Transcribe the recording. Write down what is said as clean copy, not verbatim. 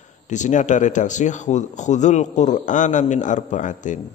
Di sini ada redaksi khudul Qur'ana min arba'atin.